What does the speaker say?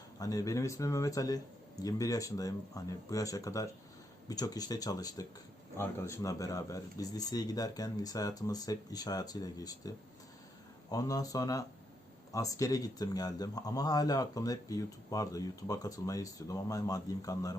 Hani benim ismim Mehmet Ali. 21 yaşındayım. Hani bu yaşa kadar birçok işte çalıştık arkadaşımla beraber. Biz liseye giderken lise hayatımız hep iş hayatıyla geçti. Ondan sonra askere gittim geldim. Ama hala aklımda hep bir YouTube vardı. YouTube'a katılmayı istiyordum ama maddi imkanlarım